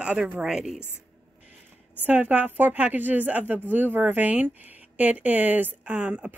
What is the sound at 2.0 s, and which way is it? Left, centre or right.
A woman's voice, right.